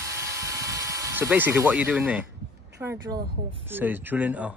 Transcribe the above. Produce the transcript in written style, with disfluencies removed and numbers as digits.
So basically what are you doing there? Trying to drill a hole through. So he's drilling a